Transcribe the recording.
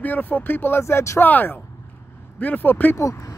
Beautiful people, is at trial. Beautiful people.